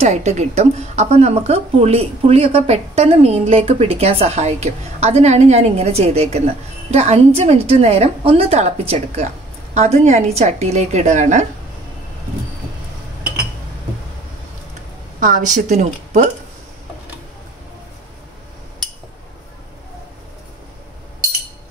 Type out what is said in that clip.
ആയിട്ട് കിട്ടും. അപ്പം നമുക്ക് പുളിയൊക്കെ പെട്ടെന്ന് മീനിലേക്ക് പിടിക്കാൻ സഹായിക്കും. അതിനാണ് ഞാൻ ഇങ്ങനെ ചെയ്തേക്കുന്നത്. ഒരു 5 മിനിറ്റ് നേരം ഒന്ന് തിളപ്പിച്ചെടുക്കുക. അതും ഞാൻ ഈ ചട്ടിയിലേക്ക് ഇടുകയാണ്. ആവശ്യത്തിന് ഉപ്പ്,